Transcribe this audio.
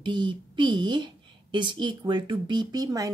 DP is equal to BP minus